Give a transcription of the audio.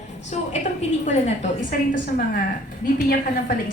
So, itong pelikula na to, isa rin to sa mga bibigyan ka ng pala.